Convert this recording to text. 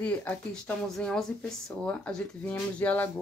Aqui estamos em 11 pessoas, a gente viemos de Alagoas.